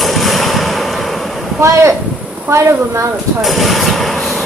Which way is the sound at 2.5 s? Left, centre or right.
Right.